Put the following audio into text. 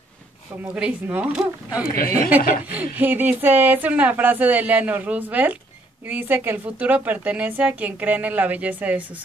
Como gris, ¿no? Ok. Y dice, es una frase de Eleanor Roosevelt, y dice que el futuro pertenece a quien cree en la belleza de sus